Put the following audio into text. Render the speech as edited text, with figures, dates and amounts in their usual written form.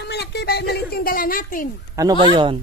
Malaki ba maliit yung dala natin? Ano ba yon?